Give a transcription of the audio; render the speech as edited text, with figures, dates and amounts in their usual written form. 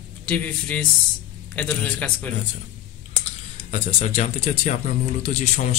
TV, fridge এ ধরনের কাজ করি। আচ্ছা আচ্ছা স্যার, জানতে চাচ্ছি আপনার মূলত যে সমস্যা।